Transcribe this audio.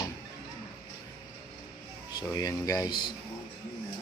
So yan guys.